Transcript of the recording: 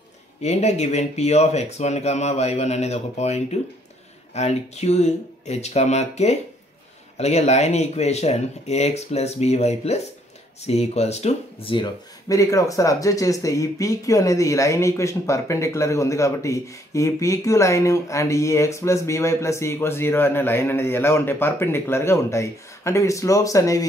ఏంటో given P of x1 comma y1 అనేది ఒక point and Q h comma k, అలాగే line equation ax plus by plus c equals to 0. మీరు ఇక్కడ ఒకసారి అబ్జర్వ్ చేస్తే ఈ పీక్యూ అనేది ఈ లైన్ ఈక్వేషన్ పర్పెండిక్యులర్గా ఉంది కాబట్టి ఈ PQ line and ఈ x plus by plus c equals 0 అనే లైన్ అనేది ఎలా ఉంటాయి? పర్పెండిక్యులర్గా ఉంటాయి. అంటే వీటి స్లోప్స్ అనేవి.